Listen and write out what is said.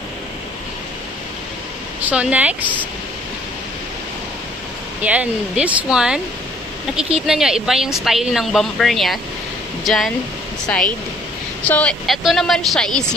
So next, yan, this one, nakikita nyo, iba yung style ng bumper niya. Dyan, side. So, eto naman siya is